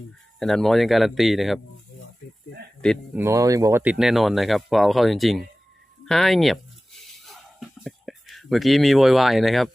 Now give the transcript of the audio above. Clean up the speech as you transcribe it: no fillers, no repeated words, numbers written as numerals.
ขนาดหมอยังการันตีนะครับ ติดหมอยังบอกว่าติดแน่นอนนะครับพอเอาเข้าจริงๆหายเงียบ เมื่อกี้มีโวยวายนะครับ